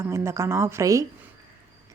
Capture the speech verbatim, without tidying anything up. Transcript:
இந்த கனவா ஃப்ரை.